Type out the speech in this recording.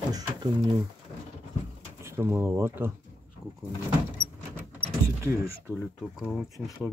И что-то мне что-то маловато. Сколько у меня? 4, что ли, только очень слабо.